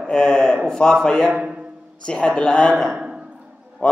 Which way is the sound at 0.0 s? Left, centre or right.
Centre.